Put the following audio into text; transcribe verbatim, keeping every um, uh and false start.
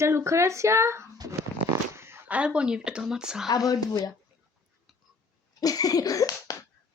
Lukrecja. Albo nie wiadomo co. Albo dwuja.